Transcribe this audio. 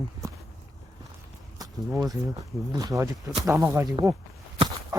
이거 보세요. 이 무수 아직도 남아가지고.